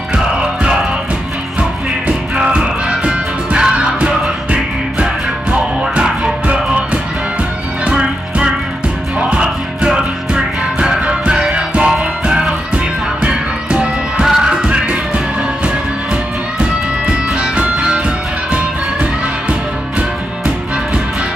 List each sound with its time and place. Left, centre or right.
0.1 s music: centre
17.1 s music: right